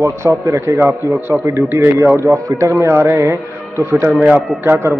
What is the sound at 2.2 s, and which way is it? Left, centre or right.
Speech, right.